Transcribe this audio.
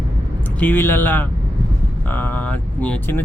టీవీలల్లో చిన్న.